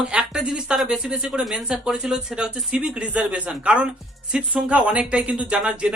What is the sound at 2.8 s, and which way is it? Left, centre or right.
Speech, right.